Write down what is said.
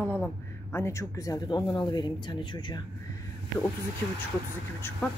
Alalım. Anne çok güzel dedi. Ondan alıvereyim bir tane çocuğa. 32,5 32,5 bak.